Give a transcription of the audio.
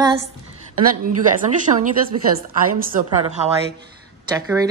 Mess. And then you guys, I'm just showing you this because I am so proud of how I decorated.